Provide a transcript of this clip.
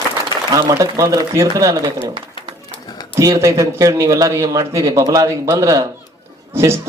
ಆ ಮಠಕ್ಕೆ ಬಂದ್ರೆ ತೀರ್ಥನ ಅನ್ಬೇಕು ನೀವು. ತೀರ್ಥ ಐತೆ ಅಂತ ಕೇಳಿ ನೀವೆಲ್ಲರೂ ಏನ್ ಮಾಡ್ತೀರಿ? ಬಬಲಾದಿಗೆ ಬಂದ್ರ ಶಿಸ್ತು.